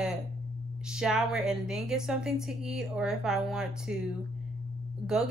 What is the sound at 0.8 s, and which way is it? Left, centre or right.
A woman's voice, centre.